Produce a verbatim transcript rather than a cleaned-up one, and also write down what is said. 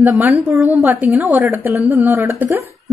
இந்த மண்புழுவும் பார்த்தீங்கன்னா ஒரு இடத்துல இருந்து இன்னொரு இடத்துக்கு.